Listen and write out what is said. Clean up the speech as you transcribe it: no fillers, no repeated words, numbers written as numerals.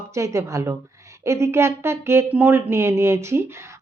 সবচাইতে ভালো। এদিকে একটা কেক মোল্ড নিয়ে নিয়েছি।